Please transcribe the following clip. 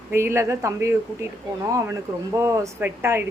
வெயிலில் தான் தம்பியை கூட்டிகிட்டு போனோம். அவனுக்கு ரொம்ப ஸ்வெட் ஆயிடுச்சு.